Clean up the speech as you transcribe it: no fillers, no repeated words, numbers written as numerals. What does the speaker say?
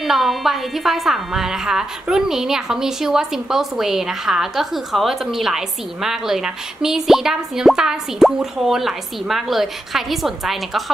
น้องใบที่ฝ้ายสั่งมานะคะ รุ่นนี้เนี่ยเขามีชื่อว่า Simple Sway นะคะ ก็คือเขาจะมีหลายสีมากเลยนะ มีสีดำสีน้ำตาลสี two-tone หลายสีมากเลย ใครที่สนใจเนี่ยก็เข้า